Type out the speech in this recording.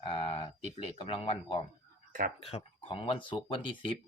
ติดเลขกำลังวันพร้อม ครับ ครับ ของวันศุกร์วันที่ 10